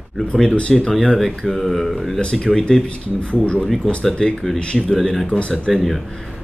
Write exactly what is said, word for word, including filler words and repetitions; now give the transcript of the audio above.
Le premier dossier est en lien avec euh, la sécurité, puisqu'il nous faut aujourd'hui constater que les chiffres de la délinquance atteignent